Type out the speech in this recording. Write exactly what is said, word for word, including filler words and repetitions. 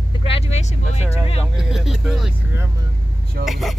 The graduation boy, turn around. I'm gonna get hit in the face. Like grandma. Show me.